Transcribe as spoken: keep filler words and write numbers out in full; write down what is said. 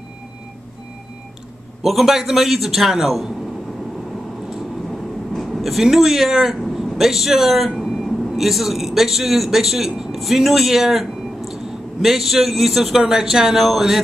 Welcome back to my YouTube channel. If you're new here, make sure you make sure you make sure if you're new here, make sure you subscribe to my channel and hit